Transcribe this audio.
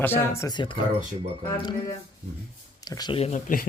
Ваша соседка. Хороший бокал. Гарний, да. Так що, Лена, привет.